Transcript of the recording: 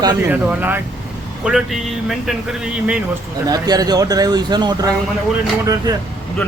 નથી રહેતો. એટલે આ ક્વોલિટી મેન્ટેન કરવી એ મેઇન વસ્તુ છે. અને અત્યારે જે ઓર્ડર આવ્યો એ શેનો ઓર્ડર આવ્યો? મને ઓરેન્જ ઓર્ડર છે. જો.